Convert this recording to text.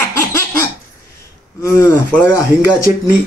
पळोवया हिंगा चटणी.